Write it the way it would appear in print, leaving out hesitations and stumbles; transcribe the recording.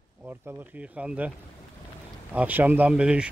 Ortalık yıkandı. Akşamdan beri.